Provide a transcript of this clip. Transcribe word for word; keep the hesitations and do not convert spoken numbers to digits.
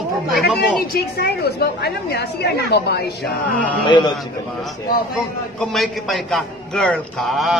Problema mo. Kaya ni Jake Zyrus, ba, alam niya, siya ng babae siya. Biological kasi. Kung, kung may kipay ka, girl ka.